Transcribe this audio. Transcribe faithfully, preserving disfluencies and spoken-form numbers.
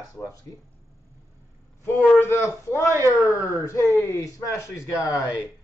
Vasilevskiy. For the Flyers, hey, Smashley's guy.